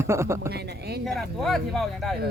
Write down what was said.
ไงนะเอ็น แค่นั้นตัวที่เว้าอย่างได้เลย